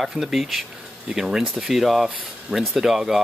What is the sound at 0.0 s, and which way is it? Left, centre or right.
Speech, centre.